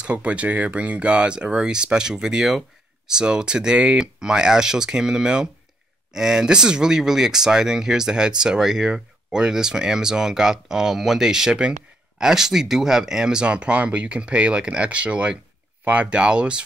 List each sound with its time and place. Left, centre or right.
0.0 s speech: right